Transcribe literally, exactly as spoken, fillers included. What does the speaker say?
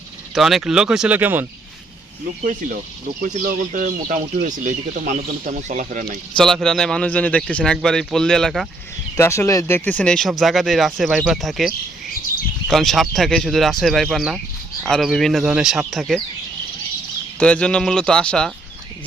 তো অনেক লোক হয়েছিল কেমন? লোক হয়েছিল, লোক হয়েছিল বলতে মোটামুটি হয়েছিল। এদিকে তো মানুষজন তেমন চলাফেরা নাই। চলাফেরা নাই, মানুষজনই দেখতেছেন একবার এই পল্লী এলাকা। তো আসলে দেখতেছেন এইসব জায়গাতে রাসে ভাইপার থাকে, কারণ সাপ থাকে, শুধু রাসে ভাইপার না, আরও বিভিন্ন ধরনের সাপ থাকে। তো এর জন্য মূলত আসা।